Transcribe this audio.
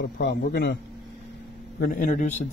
A problem. We're gonna introduce a